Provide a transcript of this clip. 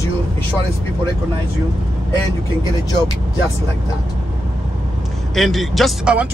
You, insurance people recognize you, and you can get a job just like that. And just I want to